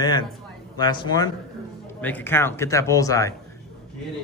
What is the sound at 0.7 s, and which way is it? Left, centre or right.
A man's voice, centre.